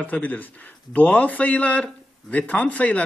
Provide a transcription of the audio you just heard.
Çıkartabiliriz. Doğal sayılar ve tam sayılar.